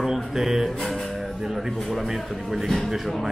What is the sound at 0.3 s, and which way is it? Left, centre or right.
Speech, centre.